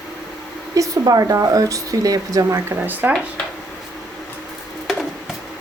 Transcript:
Bir su bardağı ölçüsüyle yapacağım arkadaşlar.